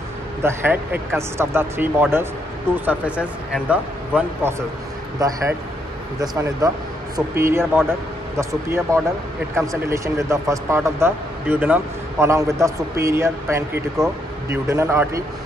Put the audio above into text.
The head, it consists of the three borders, two surfaces and the one process. The head, this one is the superior border. The superior border, it comes in relation with the first part of the duodenum along with the superior pancreaticoduodenal artery.